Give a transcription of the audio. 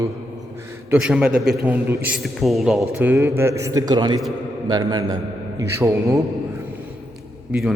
Döşəmə də betondur, isti poldur altı və üstü qranit mərmərlə inşa olunub. Videonu.